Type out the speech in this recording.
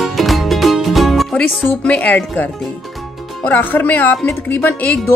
और इस सूप में ऐड कर दें। और आखिर में आपने तकरीबन 1-2